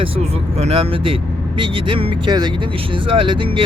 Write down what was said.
Önemli değil. Bir gidin, bir kere de gidin, işinizi halledin, gelin.